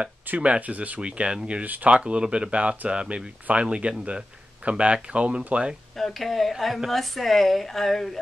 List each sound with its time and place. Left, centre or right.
0.0 s speech: right
1.6 s speech: right
2.0 s speech: right
5.9 s speech: centre